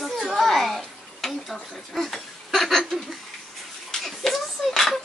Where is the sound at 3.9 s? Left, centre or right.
Centre.